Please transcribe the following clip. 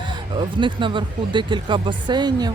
В них наверху декілька басейнів.